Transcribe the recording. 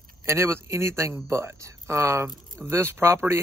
And it was anything but. This property